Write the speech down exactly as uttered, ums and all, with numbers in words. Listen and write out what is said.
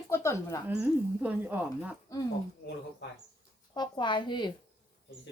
ก็ต้นพุ่นล่ะ อืมเพื่อนอ่อมเนาะ อืม งูหรือควาย คอกควายที่